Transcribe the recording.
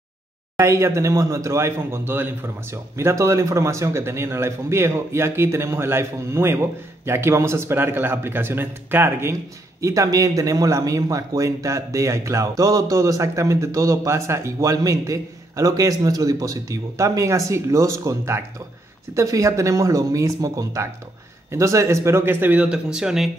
Ahí ya tenemos nuestro iPhone con toda la información. Mira toda la información que tenía en el iPhone viejo y aquí tenemos el iPhone nuevo. Y aquí vamos a esperar que las aplicaciones carguen. Y también tenemos la misma cuenta de iCloud. Todo, exactamente todo pasa igualmente a lo que es nuestro dispositivo. También así los contactos. Si te fijas, tenemos lo mismo contacto. Entonces espero que este video te funcione.